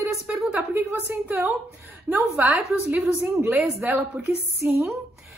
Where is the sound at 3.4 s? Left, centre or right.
Right.